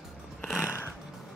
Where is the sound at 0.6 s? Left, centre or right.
Left.